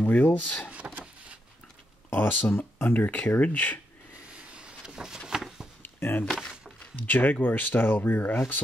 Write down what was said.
Wheels, awesome undercarriage, and Jaguar style rear axle.